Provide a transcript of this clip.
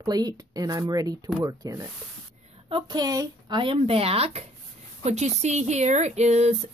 Plate, and I'm ready to work in it. Okay, I am back. What you see here is